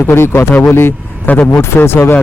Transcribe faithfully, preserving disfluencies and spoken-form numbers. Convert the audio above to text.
করি, কথা বলি, তাতে মুড ফ্রেশ হবে। আর।